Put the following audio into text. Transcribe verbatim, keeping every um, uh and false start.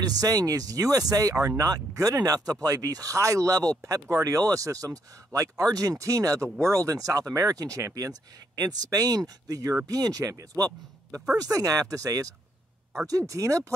Is saying is U S A are not good enough to play these high-level Pep Guardiola systems like Argentina, the world and South American champions, and Spain, the European champions. Well, the first thing I have to say is Argentina plays